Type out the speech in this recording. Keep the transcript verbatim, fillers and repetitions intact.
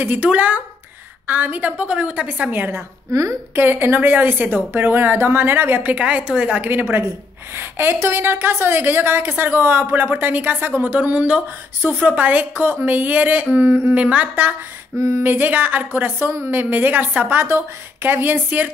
Se titula A mí tampoco me gusta pisar mierda. ¿Mm? Que el nombre ya lo dice todo, pero bueno, de todas maneras voy a explicar esto de a qué viene por aquí. Esto viene al caso de que yo cada vez que salgo por la puerta de mi casa, como todo el mundo, sufro, padezco, me hiere, me mata, me llega al corazón, me, me llega al zapato, que es bien cierto.